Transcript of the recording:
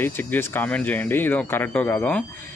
Check చేసి comment చేయండి, ఇదో కరెక్టో కాదో.